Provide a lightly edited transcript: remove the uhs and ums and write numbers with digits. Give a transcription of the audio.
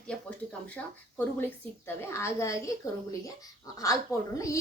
ರೀತಿಯ ಪೌಷ್ಟಿಕಾಂಶ ಕರುಗಳಿಗೆ ಸಿಗ್ತವೆ. ಹಾಗಾಗಿ ಕರುಗಳಿಗೆ ಹಾಲು ಪೌಡ್ರನ್ನ.